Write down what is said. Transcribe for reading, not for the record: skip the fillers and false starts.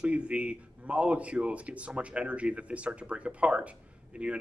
The molecules get so much energy that they start to break apart, and you end